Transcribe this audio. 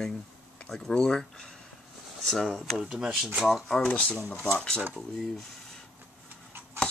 Like ruler. So the dimensions are listed on the box, I believe.